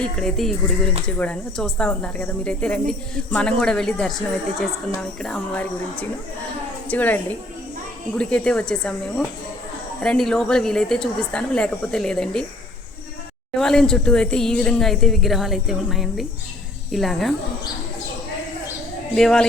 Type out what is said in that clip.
ఇక్కడైతే ఈ గుడి గురించి కూడా చూస్తూ ఉన్నారు కదా మీరైతే. రండి, మనం కూడా వెళ్ళి దర్శనం అయితే చేసుకుందాం ఇక్కడ అమ్మవారి గురించి. చూడండి, గుడికైతే వచ్చేసాం మేము. రండి, లోపల వీలైతే చూపిస్తాను, లేకపోతే లేదండి. దేవాలయం చుట్టూ అయితే ఈ విధంగా అయితే విగ్రహాలు అయితే ఉన్నాయండి. ఇలాగా దేవాలయం.